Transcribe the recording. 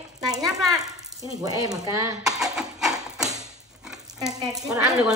Đậy nắp lại. Cái này của em mà ca. Con ăn được.